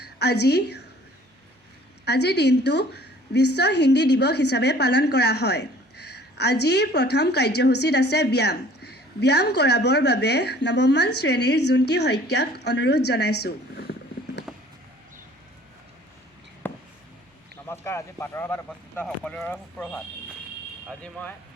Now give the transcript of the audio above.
আজিৰ দিনটো বিশ্ব হিন্দী দিৱস হিচাপে পালন কৰা হয়। আজিৰ প্ৰথম কাৰ্যসূচীত আছে ব্যায়াম। ব্যায়াম কৰাবৰ বাবে নৱমমান শ্ৰেণীৰ জোনটি শইকীয়াক অনুৰোধ জনাইছোঁ। নমস্কাৰ, আজি প্ৰাতঃসভাত উপস্থিত সকলোৰে সুপ্ৰভাত। আজি মই।